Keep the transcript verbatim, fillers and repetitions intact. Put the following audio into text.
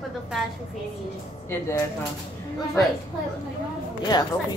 For the Fast and Furious. It does, huh? But yeah, hopefully.